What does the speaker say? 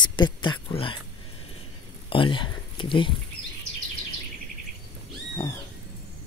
Espetacular. Olha, quer ver? Ó.